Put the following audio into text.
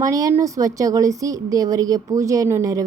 ಮನೆಯನ್ನು ಸ್ವಚ್ಛಗೊಳಿಸಿ ದೇವರಿಗೆ ಪೂಜೆಯನ್ನು.